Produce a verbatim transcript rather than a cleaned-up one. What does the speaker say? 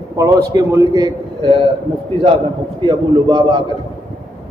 पड़ोस के मुल्क के एक मुफ्ती साहब हैं, मुफ्ती अबू लुबाबा करके।